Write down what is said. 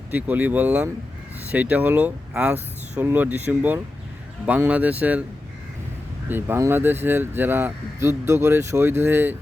একটি কলি বললাম, সেইটা হলো আজ 16 ডিসেম্বর বাংলাদেশের যারা যুদ্ধ করে শহীদ হয়ে।